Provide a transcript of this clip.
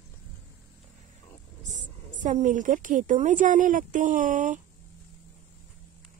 सब मिलकर खेतों में जाने लगते हैं।